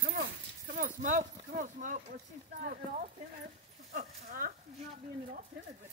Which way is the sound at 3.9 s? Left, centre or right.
Right.